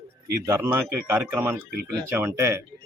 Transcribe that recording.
ఈ ధర్నాకి కార్యక్రమానికి పిలుపునిచ్చామంటే,